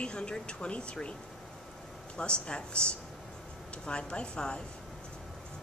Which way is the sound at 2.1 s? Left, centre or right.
Centre.